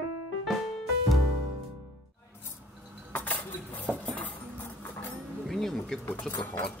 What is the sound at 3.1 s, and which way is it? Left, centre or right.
Cutlery, left.